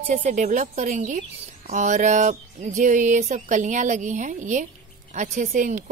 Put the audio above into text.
अच्छे से डेवलप करेंगी और जो ये सब कलियां लगी हैं ये अच्छे से इनको।